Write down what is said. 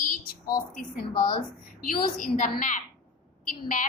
Each of the symbols used in the map, कि map.